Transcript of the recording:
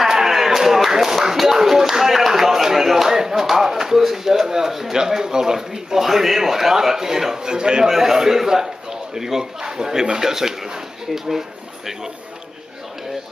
Yeah, well done. No name on it, but you know, it's well done. There you go. Wait a minute, get aside of the room. Excuse me. There you go.